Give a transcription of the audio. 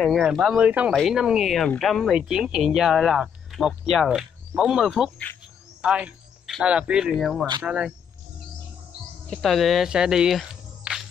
Ngày 30 tháng 7 năm 2019, hiện giờ là 1 giờ 40 phút. Đây là phía rìa ngoài ta đây. Chúng ta sẽ đi.